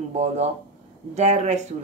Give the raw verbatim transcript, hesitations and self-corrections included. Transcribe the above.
Símbolo de resurrección.